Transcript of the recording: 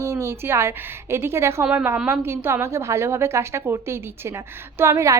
নিয়েছি। আর এদিকে দেখো আমার মাম্মাম কিন্তু আমাকে ভালোভাবে কাজটা করতেই দিচ্ছে না। তো আমি।